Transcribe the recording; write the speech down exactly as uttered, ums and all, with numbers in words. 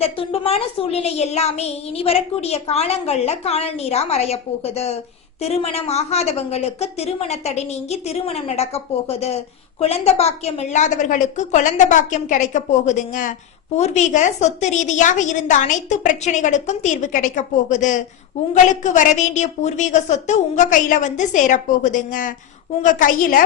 இந்த துன்பமான சூழ்நிலை எல்லாமே இனி வரக்கூடிய காலங்கள்ல காணல் நீரா மறைய போகுது. திருமணம் ஆகாதவங்களுக்கு திருமண தடை நீங்கி திருமணம் நடக்க போகுது. குழந்தை பாக்கியம் இல்லாதவர்களுக்கு குழந்தை பாக்கியம் கிடைக்க போகுதுங்க. பூர்வீக சொத்து ரீதியாக இருந்த அனைத்து பிரச்சனைகளுக்கும் தீர்வு கிடைக்க போகுது. உங்களுக்கு வரவேண்டிய பூர்வீக சொத்து உங்க கையில வந்து சேரப்போகுதுங்க. உங்க கையில.